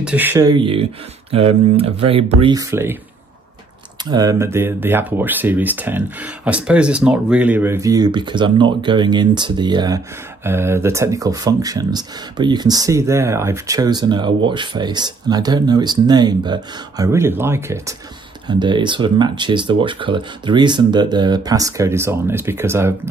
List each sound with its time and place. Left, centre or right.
0.0 s speech: centre
4.0 s speech: centre